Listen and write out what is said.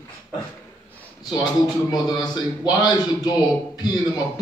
So I go to the mother and I say, why is your dog peeing in my